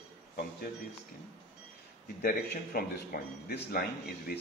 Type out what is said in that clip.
Puncture the skin. The direction from this point, this line is